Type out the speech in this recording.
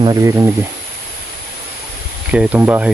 Naririnig eh. Kaya itong bahay.